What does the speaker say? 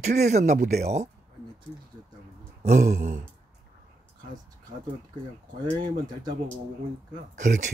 틀리셨나 보대요. 아니, 틀리셨다고. 가도 그냥 고향에만 들다보고 오니까. 그렇지.